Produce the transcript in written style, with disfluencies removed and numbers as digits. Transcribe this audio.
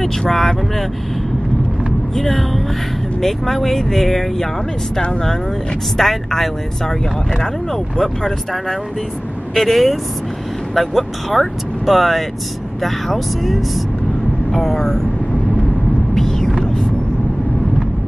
Drive. I'm gonna, you know, make my way there. Y'all, I'm in Staten Island, sorry y'all. And I don't know what part of Staten Island it is, like what part, but the houses are beautiful.